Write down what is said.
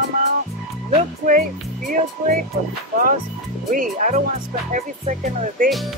Come out, look great, feel great, but fuss free. I don't want to spend every second of the day.